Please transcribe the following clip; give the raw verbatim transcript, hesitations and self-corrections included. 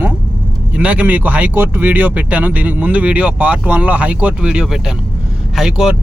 ఇందాక మీకు high court video పెట్టాను. దీనికి ముందు వీడియో పార్ట్ వన్లో high court video పెట్టాను. High court.